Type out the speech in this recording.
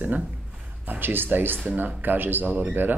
A čista istina, kaže za Lorbera.